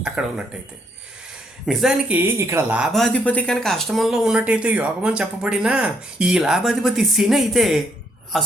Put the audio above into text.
అక్కడ ఉన్నట్టయితే. నిజానికి ఇక్కడ లాభాధిపతి కనుక అష్టమంలో ఉన్నట్టయితే యోగం అని చెప్పబడినా ఈ లాభాధిపతి శని అయితే ఆ